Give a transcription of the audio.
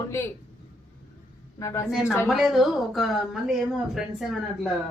Only నేను నమ్మలేదు. ఒక మళ్ళీ ఏమో ఫ్రెండ్స్ ఏమైనా అట్లా.